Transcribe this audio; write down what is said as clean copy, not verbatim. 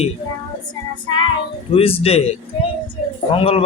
Tuesday, মঙ্গলবার।